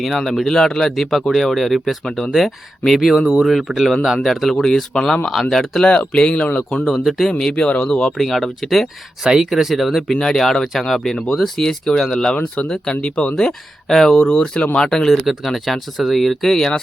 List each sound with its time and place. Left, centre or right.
0.2 s speech: centre
4.2 s speech: centre
4.6 s speech: centre
5.8 s speech: left
7.0 s speech: centre
7.3 s speech: centre
7.5 s speech: left
8.2 s speech: centre
9.2 s speech: centre
10.1 s speech: centre
12.3 s speech: left
13.3 s speech: centre
14.3 s speech: centre